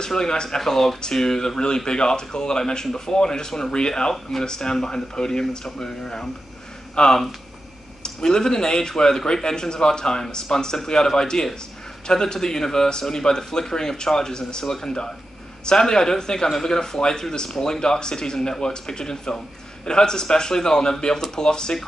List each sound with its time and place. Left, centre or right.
0.0 s speech: left
0.6 s speech: centre; by 4.1 s left
4.1 s speech: centre
4.5 s speech: left
5.9 s speech: centre
7.0 s speech: left